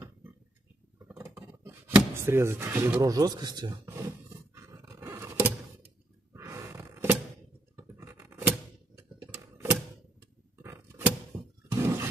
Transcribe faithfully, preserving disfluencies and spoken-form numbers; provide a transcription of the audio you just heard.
Срезать это ребро жесткости.